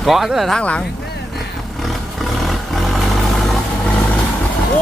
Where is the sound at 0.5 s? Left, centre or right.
Centre.